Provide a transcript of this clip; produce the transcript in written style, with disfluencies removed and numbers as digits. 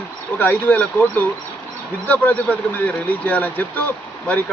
ఒక 5,000 కోట్లు యుద్ధ ప్రాతిపదిక మీద రిలీజ్ చేయాలని చెప్తూ మరి.